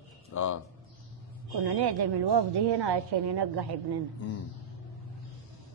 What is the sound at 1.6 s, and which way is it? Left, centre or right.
A woman's voice, right.